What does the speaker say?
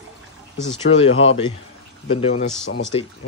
This is truly a hobby. Been doing this almost 8,